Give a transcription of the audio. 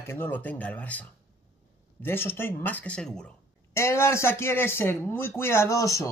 Que no lo tenga el Barça. De eso estoy más que seguro. El Barça quiere ser muy cuidadoso.